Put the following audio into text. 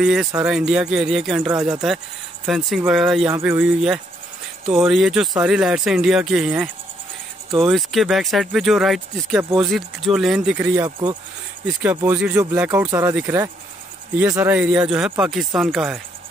ये सारा इंडिया के एरिया के अंडर आ जाता है। फेंसिंग वगैरह यहाँ पे हुई हुई है। तो और ये जो सारी लाइट्स हैं इंडिया की ही हैं। तो इसके बैक साइड पे जो राइट, इसके अपोजिट जो लेन दिख रही है आपको, इसके अपोजिट जो ब्लैकआउट सारा दिख रहा है, ये सारा एरिया जो है पाकिस्तान का है।